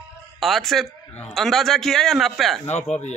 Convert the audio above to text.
हाथ से अंदाजा किया या नापा है? नापा भी।